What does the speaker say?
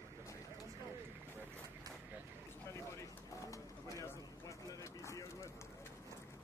Anybody? Everybody has a weapon that they BCO'd with?